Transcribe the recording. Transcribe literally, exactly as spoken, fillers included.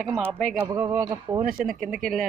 మా అబ్బాయి గబగబాగా ఫోన్ వచ్చింది, కిందకి వెళ్ళాడు.